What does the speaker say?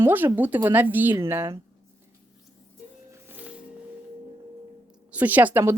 Може бути вона вільна. Сучасна модель.